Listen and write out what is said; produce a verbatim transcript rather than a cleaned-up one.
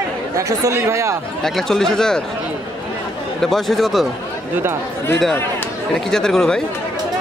একশো চল্লিশ ভাইয়া। এক লাখ চল্লিশ হাজার। এটা বয়স হয়েছে কত? দুই দাঁত। দুই দাঁত। এটা কি জাতের গরু ভাই?